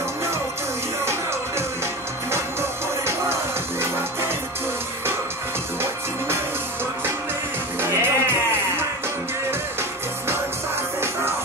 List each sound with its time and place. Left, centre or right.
5.8 s music: right
7.8 s music: right